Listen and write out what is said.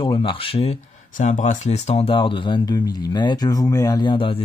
Sur le marché. C'est un bracelet standard de 22 mm. Je vous mets un lien dans la